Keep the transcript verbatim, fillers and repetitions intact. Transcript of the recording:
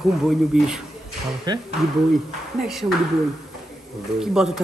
Com boi no bicho. Fala o quê? De boi. Como é que chama de boi? Boi. Que bota o